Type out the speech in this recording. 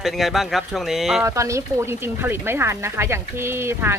เป็นไงบ้างครับช่วงนี้ ตอนนี้ปูจริง ๆ ผลิตไม่ทันนะคะ อย่างที่ทาง